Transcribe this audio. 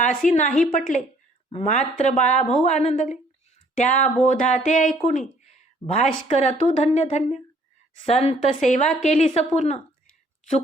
अशी नाही पटले, मात्र बाळाभाऊ आनंदले. त्या बोधा ते ऐकुनी भास्कर तू धन्य धन्य. संत सेवा केली सपूर्ण.